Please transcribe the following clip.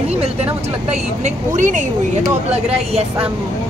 नहीं मिलते ना, मुझे लगता है इवनिंग पूरी नहीं हुई है, तो अब लग रहा है yes I am.